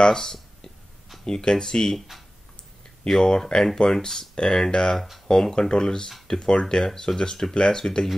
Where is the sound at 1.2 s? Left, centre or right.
Left.